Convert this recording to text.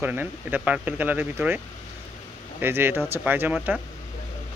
করে নেন। এটা পার্পেল কালারের ভিতরে। এই যে এটা হচ্ছে পায়জামাটা।